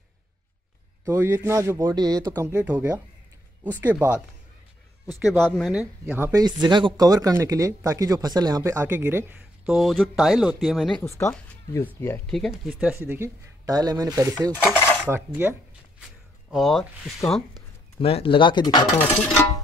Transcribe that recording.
तो ये इतना जो बॉडी है ये तो कंप्लीट हो गया। उसके बाद मैंने यहाँ पे इस जगह को कवर करने के लिए, ताकि जो फसल यहाँ पे आके गिरे, तो जो टाइल होती है मैंने उसका यूज़ किया है, ठीक है। इस तरह से देखिए टाइल है, मैंने पहले से उसको काट दिया है और इसको मैं लगा के दिखाता हूँ आपको।